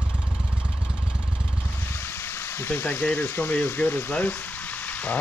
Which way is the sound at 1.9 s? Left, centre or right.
Left.